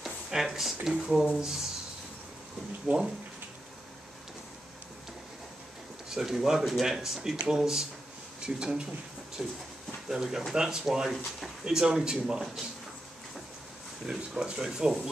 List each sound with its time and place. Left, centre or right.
0.0 s a sound: centre
0.8 s speech: centre
2.9 s speech: right
6.0 s speech: centre
14.0 s speech: centre